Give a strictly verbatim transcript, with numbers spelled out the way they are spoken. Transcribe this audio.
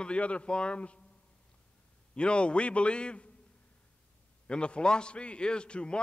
Of the other farms. You know, we believe in the philosophy is to market.